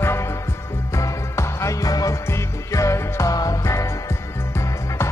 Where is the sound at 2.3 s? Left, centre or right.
Left.